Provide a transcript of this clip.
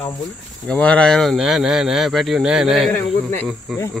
ගම හරහා යනවා. නෑ නෑ නෑ පැටියෝ නෑ නෑ. මොකුත් නෑ.